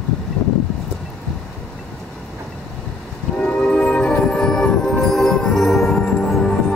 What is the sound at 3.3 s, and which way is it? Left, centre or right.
Music, left.